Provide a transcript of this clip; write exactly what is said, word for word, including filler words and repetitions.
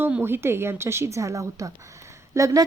मोहिते यांच्याशी झाला होता. लग्नाच्या.